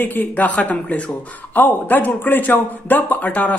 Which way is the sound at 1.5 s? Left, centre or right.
Left.